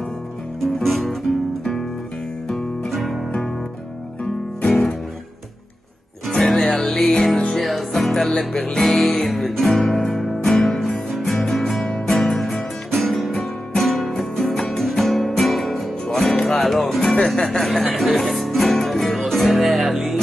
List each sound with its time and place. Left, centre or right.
0.6 s music: centre
2.4 s music: centre
4.6 s music: centre
6.3 s music: centre
7.6 s music: centre
9.1 s music: centre
13.4 s guitar: centre
14.4 s music: centre
16.2 s music: left
16.6 s music: centre